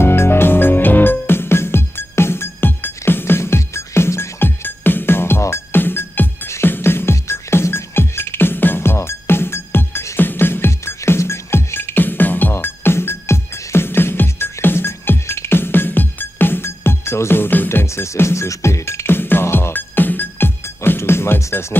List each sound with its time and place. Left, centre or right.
0.0 s music: left
17.8 s music: left